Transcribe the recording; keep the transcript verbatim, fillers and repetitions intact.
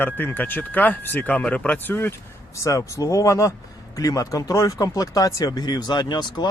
Картинка чітка, всі камери працюють, все обслуговано. Клімат-контроль в комплектації, обігрів заднього скла.